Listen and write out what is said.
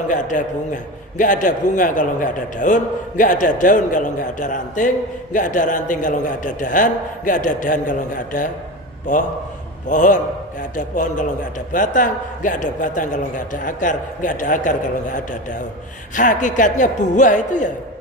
Nggak ada bunga, nggak ada bunga kalau nggak ada daun, nggak ada daun kalau nggak ada ranting, nggak ada ranting kalau nggak ada dahan, nggak ada dahan kalau nggak ada pohon, nggak ada pohon kalau nggak ada batang, nggak ada batang kalau nggak ada akar, nggak ada akar kalau nggak ada daun. Hakikatnya buah itu ya.